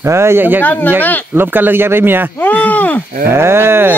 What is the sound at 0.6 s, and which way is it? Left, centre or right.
Speech, left.